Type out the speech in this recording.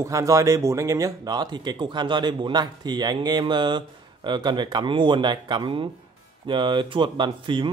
Cục Hanjoy D4 anh em nhé. Đó thì cái cục Hanjoy D4 này thì anh em cần phải cắm nguồn này, cắm chuột bàn phím.